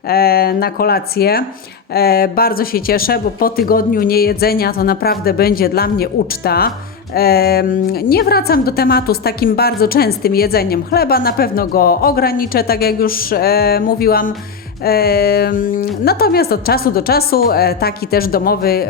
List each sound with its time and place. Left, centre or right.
0.1 s speech: left